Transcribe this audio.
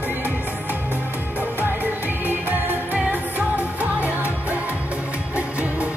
Doch meine Liebe wird zum Feuerwerk, wenn du.